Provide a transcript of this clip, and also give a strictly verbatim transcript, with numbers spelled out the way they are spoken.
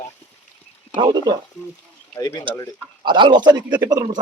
అయిపోయింది ఆల్రెడీ. అది ఆల్రెడీ వస్తుంది, ఇంకా తిప్పదు. రెండు.